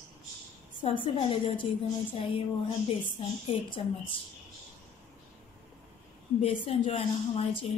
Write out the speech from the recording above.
सबसे पहले जो चीज़ हमें चाहिए वो है बेसन, 1 चम्मच बेसन जो है ना हमारे चेहरे।